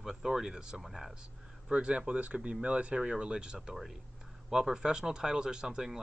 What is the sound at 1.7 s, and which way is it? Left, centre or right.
Speech, centre.